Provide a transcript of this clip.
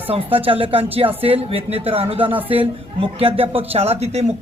संस्था चालकांची असेल, वेतनेतर अनुदान असेल, मुख्याध्यापक शाळा तिथे.